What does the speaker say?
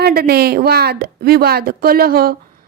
भांडणे, वाद विवाद, कलह.